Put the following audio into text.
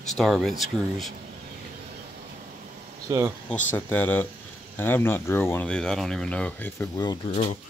Starbit screws. So we'll set that up. And I've not drilled one of these. I don't even know if it will drill.